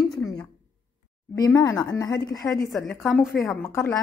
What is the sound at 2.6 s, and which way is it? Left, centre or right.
A woman's voice, centre.